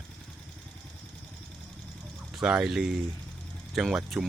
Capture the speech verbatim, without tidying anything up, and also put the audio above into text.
ทรายลี จังหวัดชุม